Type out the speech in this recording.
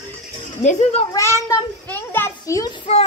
This is a random thing that's used for